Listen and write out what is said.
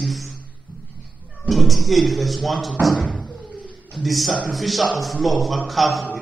28, verse 1 to 3. The sacrificial of love at Calvary.